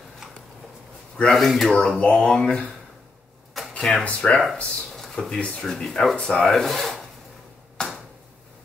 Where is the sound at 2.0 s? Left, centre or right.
Left.